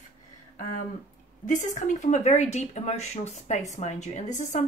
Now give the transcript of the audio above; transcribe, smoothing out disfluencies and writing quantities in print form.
This is coming from a very deep emotional space, mind you, and this is